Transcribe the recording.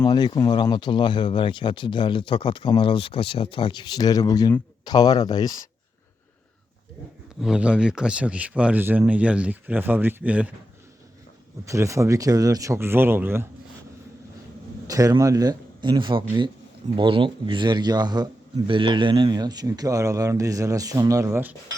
Aleyküm ve rahmetullahi ve berekatü. Değerli Tokat Kameralı Su Kaçağı takipçileri, bugün Tavara'dayız. Burada bir kaçak ihbar üzerine geldik. Prefabrik bir ev. Bu prefabrik evler çok zor oluyor. Termalle en ufak bir boru güzergahı belirlenemiyor. Çünkü aralarında izolasyonlar var.